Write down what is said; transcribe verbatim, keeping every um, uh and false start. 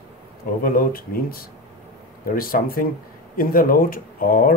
Overload means there is something in the load or